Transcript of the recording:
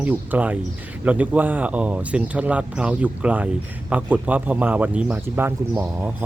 อยู่ไกล เรานึกว่าเซ็นทรัลลาดพร้าวอยู่ไกล ปรากฏว่าพอมาวันนี้มาที่บ้านคุณหมอ